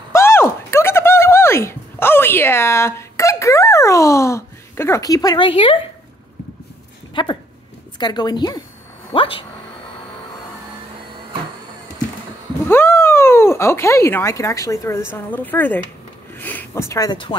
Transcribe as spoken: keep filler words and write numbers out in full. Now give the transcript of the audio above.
Ball! Go get the bally wally. Oh, yeah. Good girl. Good girl. Can you put it right here? Pepper, it's gotta go in here. Watch. Woohoo! Okay, you know, I could actually throw this on a little further. Let's try the twenty.